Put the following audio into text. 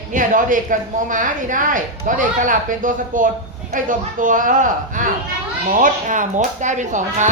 เนี่ยดอเด็กกับมอม้านี่ได้ดอเด็กสลับเป็นตัวสะกดไอ้ยตัว มดมดได้เป็นสองค